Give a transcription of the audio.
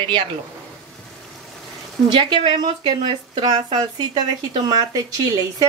Ya que vemos que nuestra salsita de jitomate, chile y